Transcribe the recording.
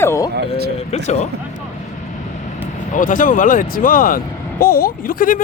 아, 그렇죠. 예, 그렇죠. 다시 한번 말라냈지만, 이렇게 되면.